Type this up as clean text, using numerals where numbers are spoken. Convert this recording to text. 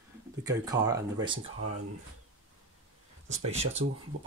The go-kart and the racing car and the space shuttle.